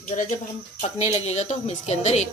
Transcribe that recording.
ज़रा जब हम पकने लगेगा तो हम इसके अंदर एक